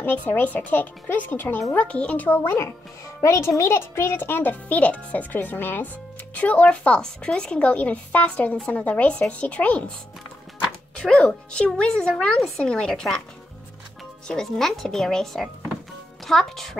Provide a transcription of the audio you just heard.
Makes a racer tick, Cruz can turn a rookie into a winner. Ready to meet it, greet it, and defeat it, says Cruz Ramirez. True or false, Cruz can go even faster than some of the racers she trains. True, she whizzes around the simulator track. She was meant to be a racer. Top